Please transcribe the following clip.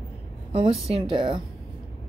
Almost seemed to.